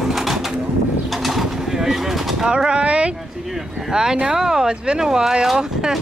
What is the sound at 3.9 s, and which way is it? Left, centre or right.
Speech, centre.